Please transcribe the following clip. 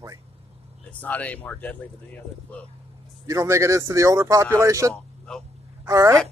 It's not any more deadly than any other flu. You don't think it is to the older population? Not at all. Nope. All right.